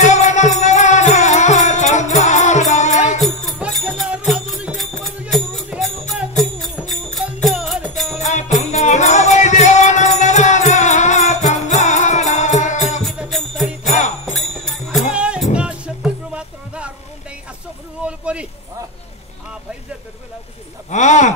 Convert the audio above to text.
ఆ బయలుదేరుతాడు.